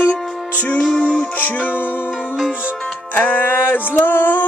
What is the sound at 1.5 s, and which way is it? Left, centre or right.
Music, left.